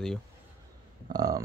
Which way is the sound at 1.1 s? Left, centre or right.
Centre.